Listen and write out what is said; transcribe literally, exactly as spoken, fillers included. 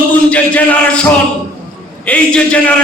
নতুন যে জেনারেশন, এই যে জেনারেশন।